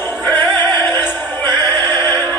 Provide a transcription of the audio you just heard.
Mujeres buenas.